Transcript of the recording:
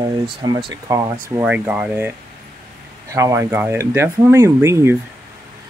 How much it cost, where I got it, how I got it. Definitely leave.